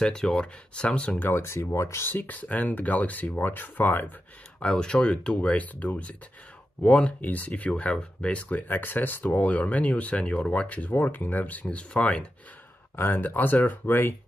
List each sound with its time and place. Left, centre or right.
0.0 s speech: centre
1.2 s speech: left
2.0 s speech: left
4.6 s speech: centre
12.9 s speech: left